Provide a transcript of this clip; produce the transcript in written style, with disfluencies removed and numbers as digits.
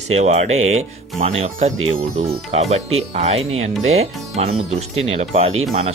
చేసేవాడే మన యొక్క దేవుడు. కాబట్టి ఆయన యందే మనము దృష్టి నిలపాలి. మన